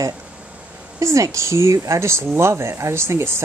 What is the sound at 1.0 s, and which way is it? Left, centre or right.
Speech, right.